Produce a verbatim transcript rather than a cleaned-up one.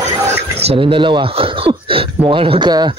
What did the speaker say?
Sila yung dalawa. Mukhang nagka,